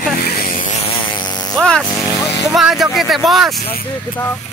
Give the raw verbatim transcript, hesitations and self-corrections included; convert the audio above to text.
Bos, kumaha joki teh, Bos? Nanti kita.